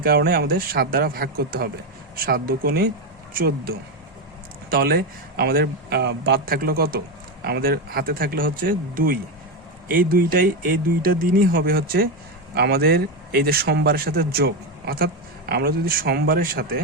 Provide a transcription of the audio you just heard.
কারণে আমাদের 7 দ্বারা ভাগ করতে হবে। 7 দুগুণে 14। তাহলে আমাদের বাদ থাকলো কত? আমাদের হাতে থাকলো হচ্ছে 2। এই দুইটা দিনই হবে হচ্ছে আমাদের এই যে সোমবারের সাথে যোগ, অর্থাৎ আমরা যদি সোমবারের সাথে।